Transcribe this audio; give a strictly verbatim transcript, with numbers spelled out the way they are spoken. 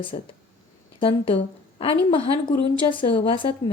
असत. संत आणि महान गुरूंच्या सहवासात.